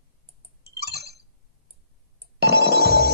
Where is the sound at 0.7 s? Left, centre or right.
Right.